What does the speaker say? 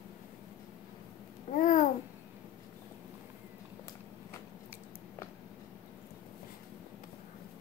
No.